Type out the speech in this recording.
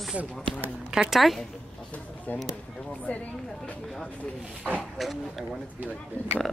Cacti? Sitting. I want it to be like this.